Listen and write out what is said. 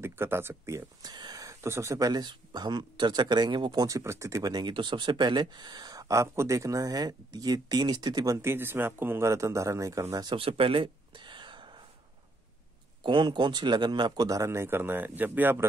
दिक्कत आ सकती है। तो सबसे पहले हम चर्चा करेंगे वो कौन सी परिस्थिति बनेगी। तो सबसे पहले आपको देखना है, ये तीन स्थिति बनती है जिसमें आपको मूंगा रत्न धारण नहीं करना है। सबसे पहले कौन कौन सी लगन में आपको धारण नहीं करना है। जब भी आप